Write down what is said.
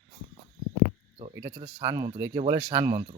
তো এটা ছিল শান মন্ত্র, একে বলে শান মন্ত্র।